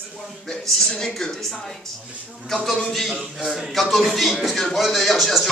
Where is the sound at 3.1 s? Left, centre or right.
Centre.